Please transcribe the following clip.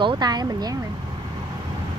Cổ tay mình dán nè.